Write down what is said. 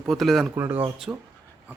పోతలేదు అనుకున్నాడు కావచ్చు.